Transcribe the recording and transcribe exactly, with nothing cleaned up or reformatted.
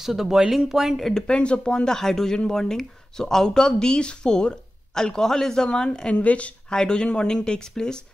So the boiling point, it depends upon the hydrogen bonding. So out of these four, alcohol is the one in which hydrogen bonding takes place.